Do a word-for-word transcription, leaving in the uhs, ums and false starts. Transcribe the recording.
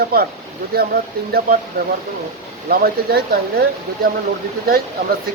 Part যদি আমরা তিনটা পার্ট ব্যবহার করবো, নামাইতে যাই, তাহলে যদি আমরা লোড দিতে যাই আমরা।